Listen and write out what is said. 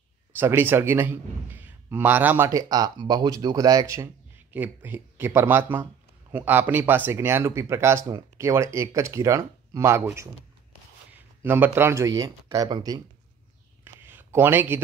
સગડી સળગી નહીં. મારા માટે આ બહુ જ દુઃખદાયક છે કે પરમાત્મા, હું આપની પાસે જ્ઞાનરૂપી પ્રકાશનું કેવળ એક જ કિરણ માગું છું. નંબર 3 જોઈએ કાવ્યપંક્તિ. કોણે કીધું?